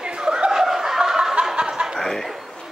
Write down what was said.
はい。